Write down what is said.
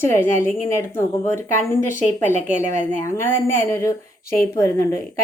കഴിഞ്ഞാൽ ഇങ്ങനെ എടുത്ത് നോക്കുമ്പോൾ ഒരു കണ്ണിന്റെ ഷേപ്പല്ലൊക്കെ അല്ലേ വരുന്നത്. അങ്ങനെ തന്നെ അതിനൊരു ഷേപ്പ് വരുന്നുണ്ട്.